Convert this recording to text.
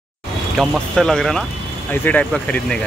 क्या मस्त लग रहा ना, ऐसे टाइप का खरीदने का।